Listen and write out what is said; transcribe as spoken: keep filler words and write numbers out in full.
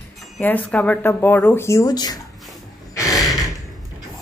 Yes, কাবার্ডটা বড়, huge.